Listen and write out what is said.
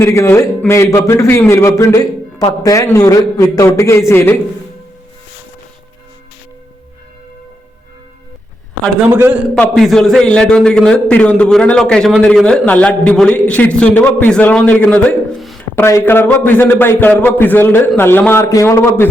വന്നിരിക്കുന്നത്. Mail puppy ഉണ്ട്, female puppy ഉണ്ട്. 10,500 വിത്തൗട്ട് KCL. അടുത്ത് നമുക്ക് പപ്പീസുകൾ സെയിലിനായിട്ട് വന്നിരിക്കുന്നത് തിരുവനന്തപുരമാണ് ലൊക്കേഷൻ വന്നിരിക്കുന്നത്. നല്ല അടിപൊളി ഷിറ്റ്സുവിന്റെ പപ്പീസുകളാണ് വന്നിരിക്കുന്നത്. Try colour puppies ഉണ്ട്, ബൈ കളർ പപ്പീസുകളുണ്ട്. നല്ല മാർക്കിംഗ് ഉള്ള പപ്പീസ്.